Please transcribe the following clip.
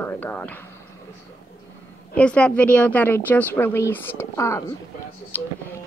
Oh my god. Is that video that I just released.